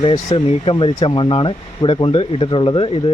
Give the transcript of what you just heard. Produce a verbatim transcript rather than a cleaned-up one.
പ്രദേശത്ത് നീക്കം വലിച്ച മണ്ണാണ് ഇവിടെ കൊണ്ട് ഇട്ടിട്ടുള്ളത്. ഇത്.